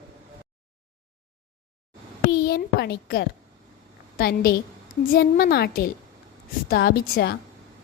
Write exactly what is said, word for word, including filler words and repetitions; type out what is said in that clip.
P N Panicker തന്റെ ജന്മനാട്ടിൽ സ്ഥാപിച്ച.